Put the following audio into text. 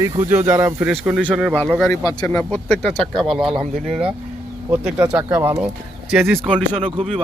খুঁজেও যারা ফ্রেশ কন্ডিশনের ভালো গাড়ি পাচ্ছেন না, প্রত্যেকটা চাক্কা ভালো, আলহামদুলিল্লাহ প্রত্যেকটা চাক্কা ভালো, চেজিস কন্ডিশনও খুবই।